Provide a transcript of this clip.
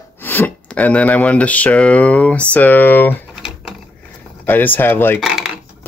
And then I wanted to show, so I just have like